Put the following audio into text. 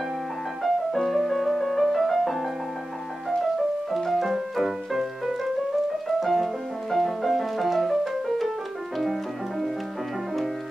(no speech)